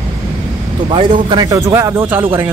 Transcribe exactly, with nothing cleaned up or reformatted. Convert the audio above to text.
तो भाई देखो कनेक्ट हो चुका है, अब देखो चालू करेंगे।